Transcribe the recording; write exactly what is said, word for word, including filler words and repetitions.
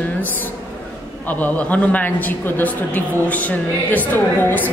अब हनुमानजीको जस्तो डिभोसन त्यस्तो होस्।